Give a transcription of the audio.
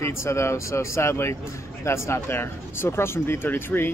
Pizza though, so sadly that's not there. So across from D33,